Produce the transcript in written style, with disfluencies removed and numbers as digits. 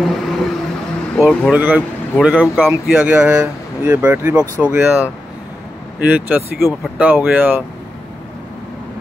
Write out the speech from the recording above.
और घोड़े का भी काम किया गया है। ये बैटरी बॉक्स हो गया, ये चेसी के ऊपर फट्टा हो गया।